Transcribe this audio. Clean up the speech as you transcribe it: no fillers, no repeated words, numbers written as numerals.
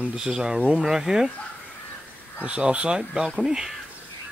This is our room right here. This is outside balcony.